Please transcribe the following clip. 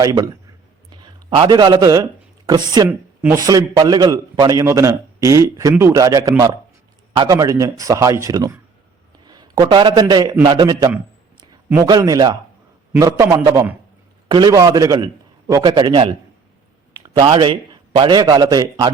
Bible. ആദ്യകാലത്ത് Christian മുസ്ലിം പള്ളികൾ പണിയുന്നതിന് ഈ ഹിന്ദു രാജാക്കന്മാർ അകമഴിഞ്ഞ് സഹായിച്ചിരുന്നു. കൊട്ടാരത്തിന്റെ നടുമുറ്റം, മുകൾ നില, നൃത്തമണ്ഡപം, കിളിവാതിലുകൾ ഒക്കെ കഴിഞ്ഞാൽ താഴെ പഴയ കാലത്തെ.